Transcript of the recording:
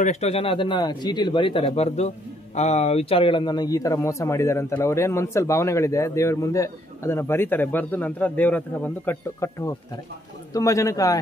ಎಷ್ಟೋ ಜನ ಅದನ್ನ ಚೀಟಿಲಿ ಬರೀತಾರೆ, ಬರೆದು ಆ ವಿಚಾರಗಳನ್ನ ನನಗೆ ಈ ತರ ಮೋಸ ಮಾಡಿದ್ದಾರೆ ಅಂತಲ್ಲ, ಅವ್ರೇನ್ ಮನ್ಸಲ್ಲಿ ಭಾವನೆಗಳಿದೆ ದೇವ್ರ ಮುಂದೆ ಅದನ್ನ ಬರೀತಾರೆ, ಬರೆದು ನಂತರ ದೇವ್ರ ಹತ್ರ ಬಂದು ಕಟ್ಟು ಹೋಗ್ತಾರೆ. ತುಂಬಾ ಜನಕ್ಕೆ.